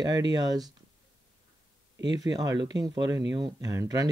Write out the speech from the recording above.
Ideas. If you are looking for a new and trendy